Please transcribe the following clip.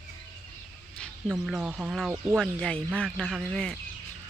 หนุ่มหล่อของเราอ้วนใหญ่มากนะคะแม่ๆ